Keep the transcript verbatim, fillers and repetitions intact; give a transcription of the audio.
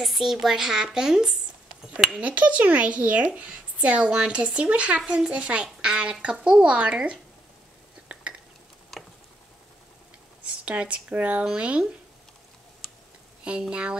To see what happens. We're in a kitchen right here. So I want to see what happens if I add a cup of water. Starts growing. And now